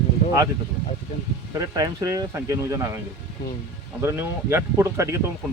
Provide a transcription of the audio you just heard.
ಆತಿತ್ತು. Correct time ಸರಿ ಸಂಖ್ಯೆ ಜನ ಆಗಂಗಿಲ್ಲ. ಅಂದ್ರೆ ನೀವು ಎಷ್ಟು ಫುಟ್ ಕಟ್ಟಿಗೆ ತೊಗೊಂಡು.